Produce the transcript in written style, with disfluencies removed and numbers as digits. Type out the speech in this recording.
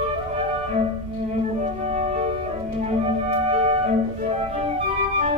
(no speech)